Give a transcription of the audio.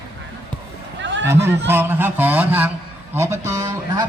ผู้ปกครองนะครับ ขอทางหอประตูนะครับ